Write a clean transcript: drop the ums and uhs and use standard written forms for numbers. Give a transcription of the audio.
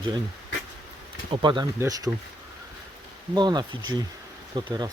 Dzień opadami deszczu, bo na Fidżi to teraz.